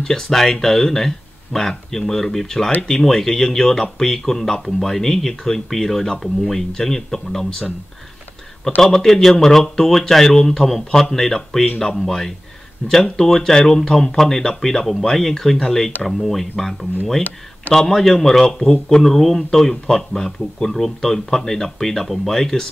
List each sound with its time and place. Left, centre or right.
0.0 s speech: centre
8.8 s speech: centre
17.7 s speech: centre
18.7 s speech: centre
19.0 s speech: centre